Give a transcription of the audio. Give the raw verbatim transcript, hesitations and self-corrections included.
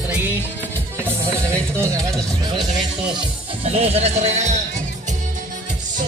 Por ahí, en los mejores eventos, grabando sus mejores eventos. Saludos a Ernesto Reina.